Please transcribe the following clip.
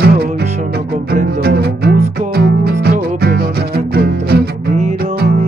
Y yo no comprendo. Busco, busco, pero nada encuentro. Miro,